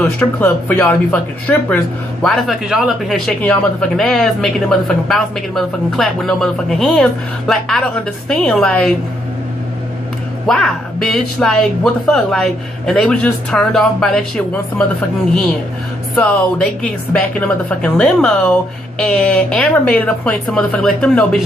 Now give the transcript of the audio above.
A strip club for y'all to be fucking strippers. Why the fuck is y'all up in here shaking y'all motherfucking ass, making the motherfucking bounce, making the motherfucking clap with no motherfucking hands? Like, I don't understand. Like, why, bitch? Like, what the fuck? Like, and they was just turned off by that shit once a motherfucking again. So they gets back in the motherfucking limo, and Amber made it a point to motherfucking let them know, bitch,